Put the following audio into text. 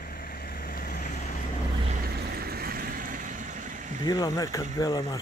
Bila nekad bela.